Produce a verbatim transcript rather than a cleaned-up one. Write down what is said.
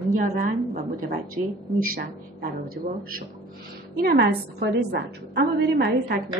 میارن و متوجه می‌شن در رابطه با شما. اینم از فال زن شد. اما بریم برای تکمیل.